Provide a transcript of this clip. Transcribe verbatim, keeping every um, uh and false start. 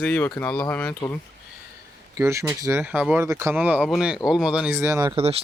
İyi bakın. Allah'a emanet olun. Görüşmek üzere. Ha, bu arada kanala abone olmadan izleyen arkadaşlar.